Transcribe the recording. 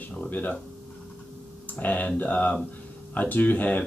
Lavetta. And I do have